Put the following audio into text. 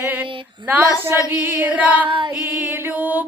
Наша віра і любов.